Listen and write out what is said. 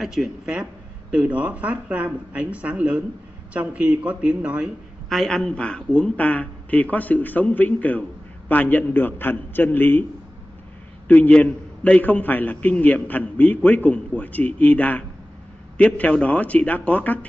Truyền phép, từ đó phát ra một ánh sáng lớn, trong khi có tiếng nói: ai ăn và uống ta thì có sự sống vĩnh cửu và nhận được thần chân lý. Tuy nhiên, đây không phải là kinh nghiệm thần bí cuối cùng của chị Ida. Tiếp theo đó, chị đã có các